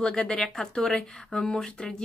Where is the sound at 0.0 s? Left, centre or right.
Centre.